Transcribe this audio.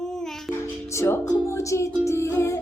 Çok mu ciddi?